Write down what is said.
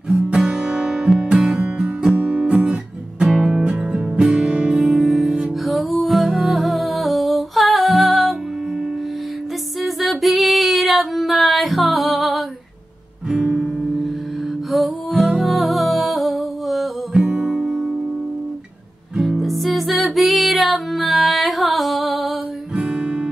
Oh, oh, oh, this is the beat of my heart. Oh, oh, oh, this is the beat of my heart.